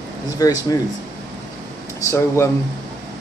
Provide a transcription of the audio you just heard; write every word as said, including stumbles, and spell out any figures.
This is very smooth. So um,